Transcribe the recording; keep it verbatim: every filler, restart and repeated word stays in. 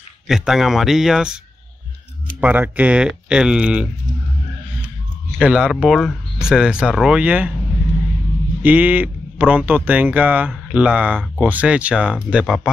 Están amarillas para que el, el árbol se desarrolle y pronto tenga la cosecha de papaya.